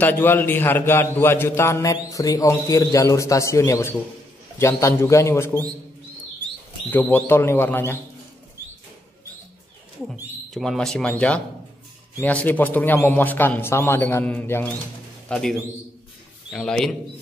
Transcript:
Kita jual di harga 2 juta net free ongkir jalur stasiun ya bosku. Jantan juga nih bosku. Hijau botol nih warnanya. Cuman masih manja. Ini asli posturnya memuaskan, sama dengan yang tadi tuh. Yang lain.